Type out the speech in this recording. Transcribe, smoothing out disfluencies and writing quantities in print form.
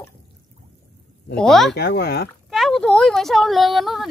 Ủa? Cá quá hả? Cá của tôi mà sao nó.